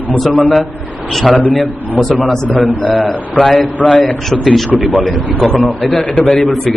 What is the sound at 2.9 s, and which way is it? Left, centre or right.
Speech, left.